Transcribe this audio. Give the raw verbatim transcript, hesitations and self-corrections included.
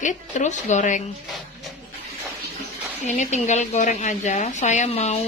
Terus goreng. Ini tinggal goreng aja. Saya mau.